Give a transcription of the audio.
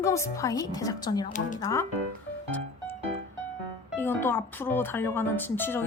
황금 스파이 대작전이라고 합니다. 이건 또 앞으로 달려가는 진취적인.